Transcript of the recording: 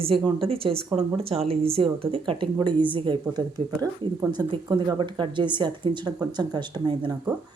ఈజీగా ఉంటుంది, చేసుకోవడం కూడా చాలా ఈజీ అవుతుంది, కటింగ్ కూడా ఈజీగా అయిపోతుంది పేపర్. ఇది కొంచెం థిక్ ఉంది కాబట్టి కట్ చేసి అతికించడం కొంచెం కష్టమైంది నాకు.